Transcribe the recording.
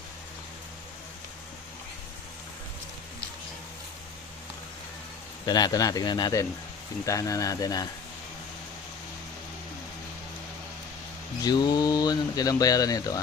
Ito na, tingnan natin. Pintana natin ah. June, kailan bayaran nito ah?